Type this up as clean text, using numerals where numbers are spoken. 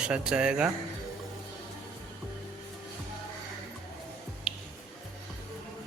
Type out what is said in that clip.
বসার জায়গা।